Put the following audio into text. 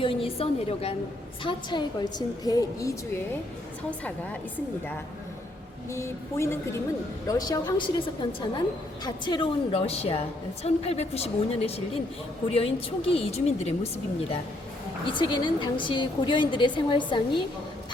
고려인이 써내려간 4차에 걸친 대이주의 서사가 있습니다. 이 보이는 그림은 러시아 황실에서 편찬한 다채로운 러시아 1895년에 실린 고려인 초기 이주민들의 모습입니다. 이 책에는 당시 고려인들의 생활상이